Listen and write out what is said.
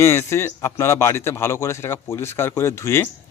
এসে আপনারা বাড়িতে ভালো করে সেটাকে পরিষ্কার করে ধুয়ে।